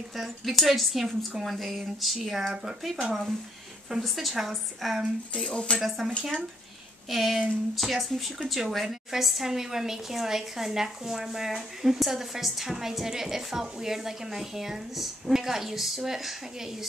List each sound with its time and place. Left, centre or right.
0.1 s a woman's voice: centre
5.3 s speech: centre
5.8 s a woman's voice: centre
7.1 s a woman's voice: centre